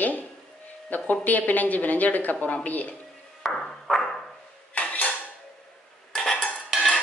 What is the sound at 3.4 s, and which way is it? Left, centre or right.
Ping, centre.